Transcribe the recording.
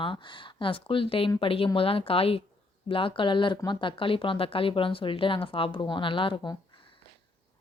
நான் school time படிக்கும் போதெல்லாம் அந்த காய் பிளாக் கலரில் இருக்குமா, தக்காளி பழம் தக்காளி பழம்னு சொல்லிட்டு நாங்கள் சாப்பிடுவோம், நல்லாயிருக்கும்.